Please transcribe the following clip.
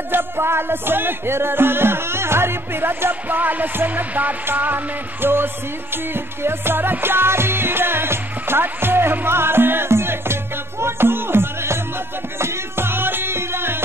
जपाल सिंह हरि बिरजपाल सिंह दाता ने यो सीची के सरकारी रे खाते हमारे। फोटो।